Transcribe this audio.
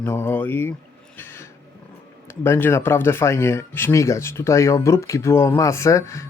No i będzie naprawdę fajnie śmigać. Tutaj obróbki było masę.